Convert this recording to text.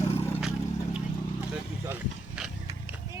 চল।